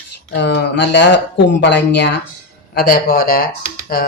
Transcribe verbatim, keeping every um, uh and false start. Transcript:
നല്ല കുമ്പളങ്ങ, അതേപോലെ.